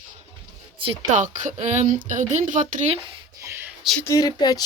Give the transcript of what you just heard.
Так, 1, 2, 3, 4, 5.